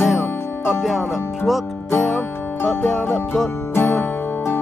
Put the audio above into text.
Down, up, down, up, pluck, down, up, down, up, pluck, down.